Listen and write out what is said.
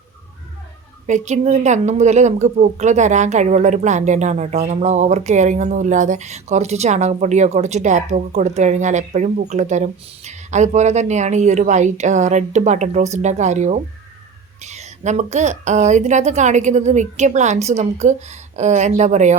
വെക്കുന്നതിന്റെ അന്ന് മുതൽ നമുക്ക് പൂക്കൾ തരാൻ കഴിവുള്ളൊരു പ്ലാന്റ് തന്നെയാണ് കേട്ടോ. നമ്മൾ ഓവർ കെയറിങ് ഒന്നും ഇല്ലാതെ കുറച്ച് ചാണകപ്പൊടിയോ കുറച്ച് ടാപ്പോ ഒക്കെ കൊടുത്തു കഴിഞ്ഞാൽ എപ്പോഴും പൂക്കൾ തരും. അതുപോലെ തന്നെയാണ് ഈ ഒരു റെഡ് ബട്ടൺ റോസിന്റെ കാര്യവും. നമുക്ക് ഇതിനകത്ത് കാണിക്കുന്നത് മിക്ക പ്ലാന്റ്സും നമുക്ക് എന്താ പറയുക.